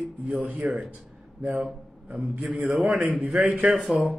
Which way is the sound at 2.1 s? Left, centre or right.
Right.